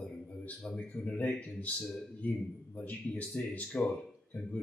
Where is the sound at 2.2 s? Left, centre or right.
Left.